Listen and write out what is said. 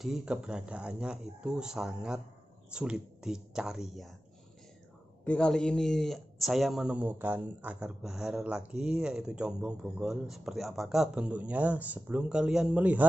Di keberadaannya itu sangat sulit dicari ya. Oke, kali ini saya menemukan akar bahar lagi, yaitu combong bonggol. Seperti apakah bentuknya? Sebelum kalian melihat.